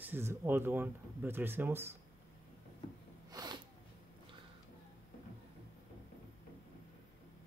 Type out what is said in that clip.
This is the old one, battery CMOS.